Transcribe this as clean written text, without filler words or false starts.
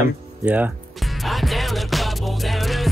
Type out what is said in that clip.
Yeah.